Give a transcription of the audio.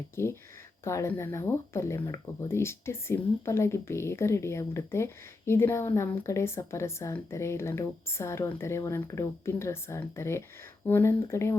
ಹಾಕಿ ಕಾಳನ್ನು ನಾವು ಪಲ್ಯ ಮಾಡ್ಕೋಬೋದು. ಇಷ್ಟೇ ಸಿಂಪಲಾಗಿ ಬೇಗ ರೆಡಿಯಾಗ್ಬಿಡುತ್ತೆ. ಇದನ್ನು ನಮ್ಮ ಕಡೆ ಸಪರಸ ಅಂತಾರೆ, ಇಲ್ಲಾಂದರೆ ಉಪ್ಸಾರು ಅಂತಾರೆ, ಒಂದೊಂದು ಕಡೆ ಉಪ್ಪಿನ ರಸ ಅಂತಾರೆ, ಒಂದೊಂದು ಕಡೆ.